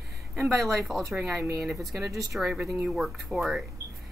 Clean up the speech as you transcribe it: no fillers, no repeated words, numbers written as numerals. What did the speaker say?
And by life-altering, I mean if it's going to destroy everything you worked for.